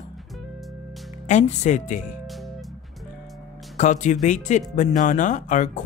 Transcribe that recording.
Ensete. Cultivated banana are